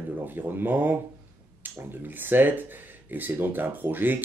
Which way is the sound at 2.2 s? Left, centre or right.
Right.